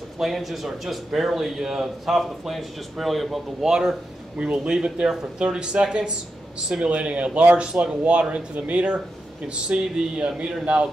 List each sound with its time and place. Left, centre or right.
0.2 s speech: centre
3.6 s speech: centre